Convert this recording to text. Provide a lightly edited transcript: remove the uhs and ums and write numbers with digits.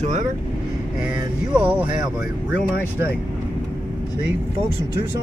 Whatsoever. And you all have a real nice day. See, folks from Tucson.